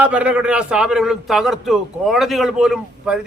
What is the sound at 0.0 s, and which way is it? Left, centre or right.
A man's voice, centre.